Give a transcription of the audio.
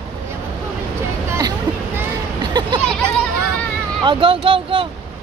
Wheelchair ka. No need na. Oh, go, go, go.